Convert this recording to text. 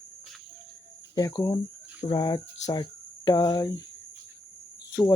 এখন রাত 4টায়।